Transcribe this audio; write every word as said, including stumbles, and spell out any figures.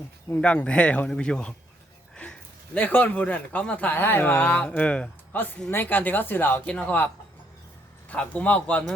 มึงดังแท้วนี่กูอยู่ และคนผู้นั้นเขามาถ่ายให้ว่า เออ เขาในการที่เขาซื้อเหล้ากินเนาะเขาว่า ถ้ากูเมาก่อนมึง